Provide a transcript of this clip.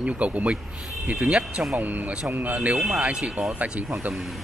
Nhu cầu của mình. Thì thứ nhất, nếu mà anh chị có tài chính khoảng tầm